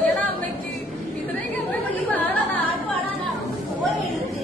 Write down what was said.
അമ്മയ്ക്ക് ഇത്രയൊക്കെ അമ്മ കൊണ്ട് പാടാ. പാട്ട് പാടാനാ. പോയി.